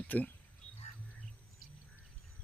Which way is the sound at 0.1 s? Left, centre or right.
Left.